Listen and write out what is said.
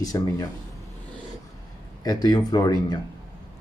Kisame nyo. Ito yung flooring nyo.